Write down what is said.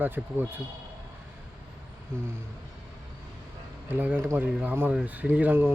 చెప్పుకోవచ్చు. ఎలాగంటే మరి సినీ రంగం.